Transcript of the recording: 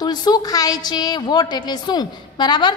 શું ખાય છે? વોટ એટલે શું, બરાબર?